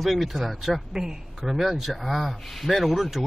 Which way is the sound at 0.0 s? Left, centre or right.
Centre.